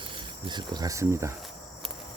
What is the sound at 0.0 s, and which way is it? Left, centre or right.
Speech, right.